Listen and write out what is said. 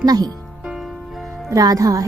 नाही. राधा.